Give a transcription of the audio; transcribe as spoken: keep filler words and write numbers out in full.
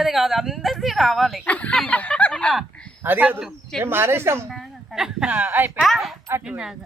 కాదు, అందరిది రావాలి. ఉన్నా. అది కాదు, మేము మానేసినాం. ఆ, అయిపోయింది. అటు.